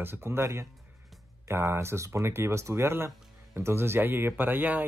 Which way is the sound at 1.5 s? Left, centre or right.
Right.